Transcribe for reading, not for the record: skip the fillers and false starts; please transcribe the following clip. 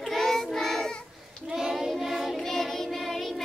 Christmas. Merry, Merry, Merry, Merry.